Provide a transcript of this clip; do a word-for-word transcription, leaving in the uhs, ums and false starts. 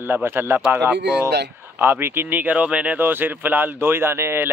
अल्लाह बस अल्लाह पाक आपको, आप यकीन नहीं करो, मैंने तो सिर्फ फिलहाल दो ही दाने।